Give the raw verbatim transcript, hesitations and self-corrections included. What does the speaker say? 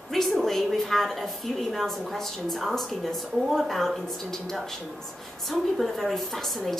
Recently, we've had a few emails and questions asking us all about instant inductions. Some people are very fascinated.